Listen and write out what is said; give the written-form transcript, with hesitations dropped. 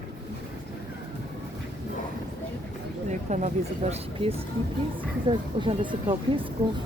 Tutaj panowie, zobaczcie, pieski, pieski, można wysypał piesków.